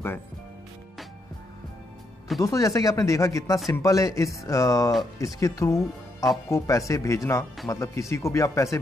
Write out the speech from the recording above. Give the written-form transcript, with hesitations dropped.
है। तो दोस्तों जैसे कि आपने देखा कितना सिंपल है इसके थ्रू आपको पैसे भेजना, मतलब किसी को भी आप पैसे।